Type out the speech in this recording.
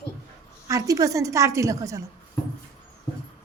આરતી પસંદ છે તો આરતી લખો, ચાલો.